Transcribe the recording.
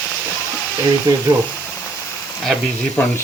એવી રીતે જો આ બીજી પણ.